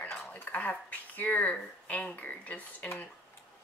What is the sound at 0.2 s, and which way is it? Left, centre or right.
Speech, centre.